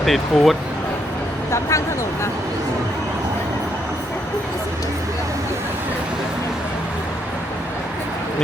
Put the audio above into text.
สตรีทฟู้ด ตามข้างถนนนะ